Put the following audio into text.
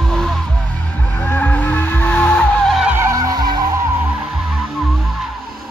(no speech)